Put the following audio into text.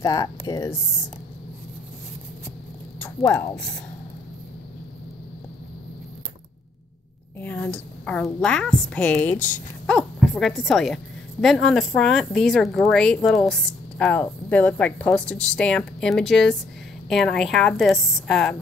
That is 12. And our last page, oh, I forgot to tell you. Then on the front, these are great little, they look like postage stamp images. And I had this